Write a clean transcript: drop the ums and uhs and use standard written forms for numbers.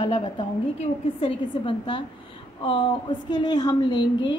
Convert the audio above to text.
वाला बताऊंगी कि वो किस तरीके से बनता है। और उसके लिए हम लेंगे।